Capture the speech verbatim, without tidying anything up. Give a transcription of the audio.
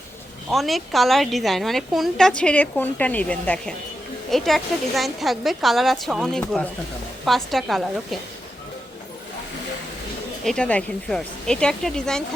অনেক colour design, মানে কোনটা ছেড়ে কোনটা নেবেন দেখেন। এটা একটা ডিজাইন থাকবে, কালার আছে অনেকগুলো, পাঁচটা কালার। ওকে, এটা দেখেন ভিউয়ার্স, এটা একটা ডিজাইন।